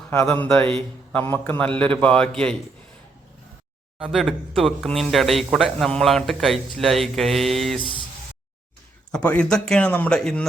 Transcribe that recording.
അതെന്തായി, നമുക്ക് നല്ലൊരു ഭാഗ്യമായി. അതെടുത്ത് വെക്കുന്നതിന്റെ ഇടയിൽ കൂടെ നമ്മളങ്ങോട്ട് കഴിച്ചിലായി ഗൈസ്. അപ്പോൾ ഇതൊക്കെയാണ് നമ്മുടെ ഇന്ന്.